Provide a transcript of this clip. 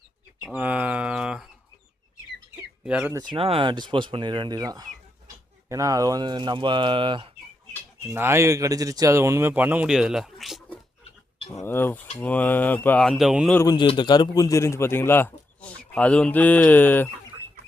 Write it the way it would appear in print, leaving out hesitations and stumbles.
இறந்துச்சுன்னா dispose பண்ணிட வேண்டியதுதான். ஏன்னா அது வந்து நம்ம நாய் கடிச்சிருச்சு, அது ஒன்றுமே பண்ண முடியாதுல்ல. இப்போ அந்த இன்னொரு குஞ்சு, இந்த கருப்பு குஞ்சு இருந்துச்சு பார்த்தீங்களா, அது வந்து.